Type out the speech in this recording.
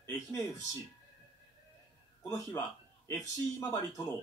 愛媛 FC。この日は FC 今治との。